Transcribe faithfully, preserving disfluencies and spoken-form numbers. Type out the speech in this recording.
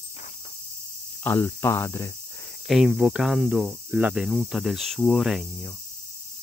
Al Padre e invocando la venuta del suo regno.